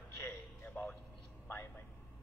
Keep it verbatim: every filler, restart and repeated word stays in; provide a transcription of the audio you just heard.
Care about my money.